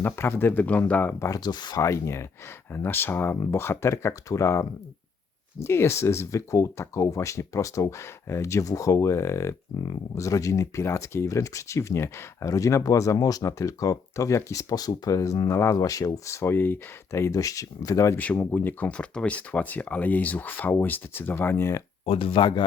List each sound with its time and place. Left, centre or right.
0.0 s speech: left
1.5 s speech: left
1.8 s speech: left
18.5 s speech: left
22.4 s speech: left